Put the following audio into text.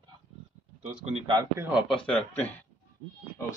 था, तो उसको निकाल के वापस से रखते हैं। और।